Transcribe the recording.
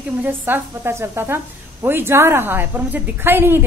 कि मुझे साफ पता चलता था कोई जा रहा है, पर मुझे दिखाई नहीं।